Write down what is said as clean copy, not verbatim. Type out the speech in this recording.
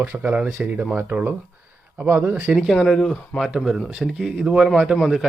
വർഷക്കാലമാണ് ശനിയുടെ മാറ്റമുള്ളത്. അപ്പോൾ അത് ശനിക്ക് അങ്ങനെ ഒരു മാറ്റം വരുന്നു. ശനിക്ക് ഇതുപോലെ മാറ്റം വന്ന്.